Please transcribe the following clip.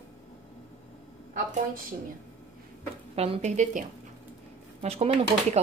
a pontinha, pra não perder tempo. Mas como eu não vou ficar